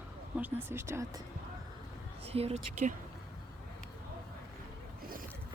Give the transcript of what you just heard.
Можна з'їжджати з гірочки.